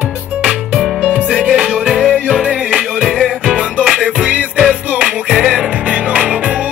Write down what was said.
Sé que lloré, lloré, lloré cuando te fuiste tu mujer y no lo pude.